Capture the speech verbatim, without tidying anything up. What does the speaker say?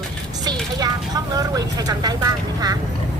สี่พยางค์ท่องแล้วรวยใครจำได้บ้างนะคะ